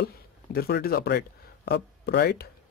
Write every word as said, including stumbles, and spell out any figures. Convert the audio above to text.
Therefore it is upright, upright.